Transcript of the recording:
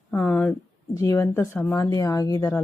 ಜೀವಂತ ಸಮಾಧಿ ಆಗಿದಾರಲ್ಲ.